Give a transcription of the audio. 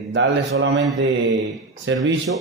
Darle solamente servicio.